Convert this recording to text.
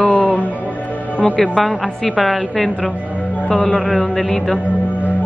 Como que van así para el centro, todos los redondelitos.